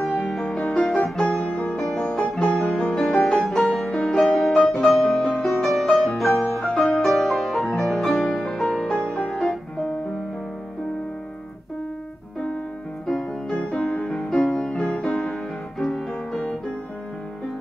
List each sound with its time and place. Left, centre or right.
0.2 s music: centre
13.0 s music: centre